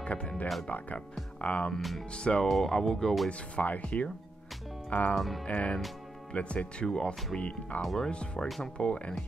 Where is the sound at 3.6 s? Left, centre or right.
Left.